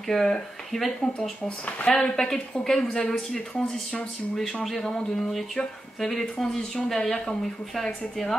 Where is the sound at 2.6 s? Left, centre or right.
Centre.